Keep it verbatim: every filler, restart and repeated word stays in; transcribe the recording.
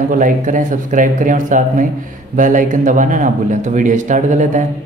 को लाइक करें, सब्सक्राइब करें और साथ में बेल आइकन दबाना ना भूलें। तो वीडियो स्टार्ट कर लेते हैं।